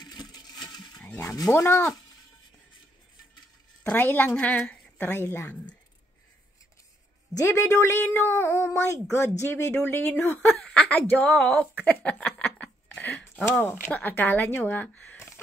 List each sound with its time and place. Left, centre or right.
0.0 s a sound: left
1.3 s speech: left
1.6 s speech: left
3.9 s speech: left
5.2 s speech: left
7.3 s speech: left
10.4 s speech: centre
12.8 s a sound: left
13.5 s speech: left